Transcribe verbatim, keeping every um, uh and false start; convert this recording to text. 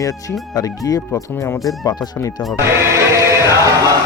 যাচ্ছি, আর গিয়ে প্রথমে আমাদের বাতাসা নিতে হবে।